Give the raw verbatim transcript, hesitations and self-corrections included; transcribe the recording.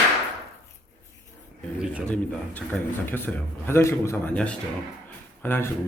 네, 우리 아재입니다. 잠깐 영상 켰어요. 화장실 공사 많이 하시죠? 화장실 공사.